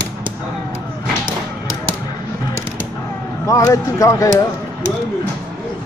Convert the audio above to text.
Mahvettin kanka ya.